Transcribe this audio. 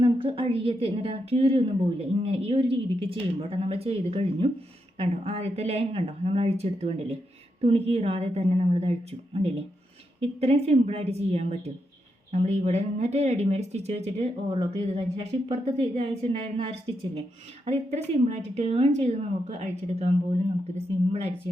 നമുക്ക് അഴിയത്ത് എന്നിട്ട് കീറിയൊന്നും പോവില്ല. ഇങ്ങനെ ഈ ഒരു രീതിക്ക് ചെയ്യുമ്പോൾ കേട്ടോ നമ്മൾ ചെയ്ത് കഴിഞ്ഞു. കണ്ടോ, ആദ്യത്തെ ലൈൻ കണ്ടോ, നമ്മൾ അഴിച്ചെടുത്തു കണ്ടില്ലേ? തുണി കീറാതെ തന്നെ നമ്മളിത് അഴിച്ചു കണ്ടില്ലേ? ഇത്രയും സിമ്പിളായിട്ട് ചെയ്യാൻ പറ്റും. നമ്മൾ ഇവിടെ നിന്നിട്ട് റെഡിമെയ്ഡ് സ്റ്റിച്ച് വെച്ചിട്ട് ഓവർലോക്ക് ചെയ്ത് കഴിഞ്ഞ ശേഷം ഇപ്പുറത്ത് ഇത് അഴിച്ചിട്ടുണ്ടായിരുന്ന ആ ഒരു സ്റ്റിച്ചില്ലേ, അത് ഇത്ര സിമ്പിളായിട്ട് ടേൺ ചെയ്ത് നമുക്ക് അഴിച്ചെടുക്കാൻ പോലും നമുക്കിത് സിമ്പിളായിട്ട് ചെയ്യാം.